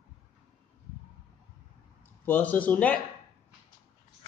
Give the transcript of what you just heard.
Puasa sunat.